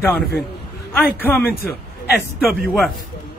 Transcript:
Donovan, I ain't coming to SWF.